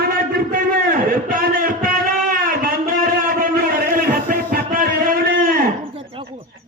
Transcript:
ಇರ್ತಾನೆ. ಇರ್ತಾನೆ, ಇರ್ತಾನ. ಬಂಗಾರ ಬಂದು ಹೊರಗಡೆ ಹತ್ತ ಪತ್ತ ಇರೋನೆ.